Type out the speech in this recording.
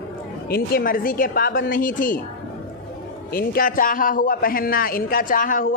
इनकी मर्ज़ी के पाबंद नहीं थी। इनका चाहा हुआ पहनना, इनका चाहा हुआ।